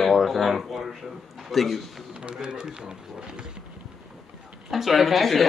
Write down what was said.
Thank you. I'm sorry, I meant to say.